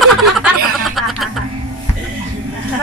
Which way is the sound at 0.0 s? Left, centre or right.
Centre.